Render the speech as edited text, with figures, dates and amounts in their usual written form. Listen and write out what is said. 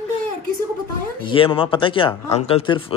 यार, किसी को बताया नहीं। ये मम्मा पता है क्या, अंकल सिर्फ।